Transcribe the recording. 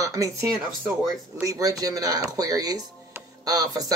10 of Swords, Libra, Gemini, Aquarius. For some.